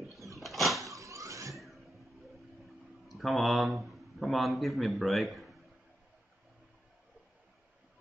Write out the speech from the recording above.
Come on, come on, give me a break.